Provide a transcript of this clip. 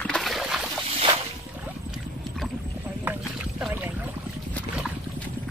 ត្រីហើយ។